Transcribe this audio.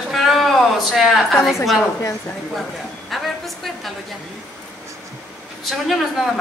Espero sea Estamos en adecuado. confianza. A ver, pues cuéntalo ya. Según yo no es nada.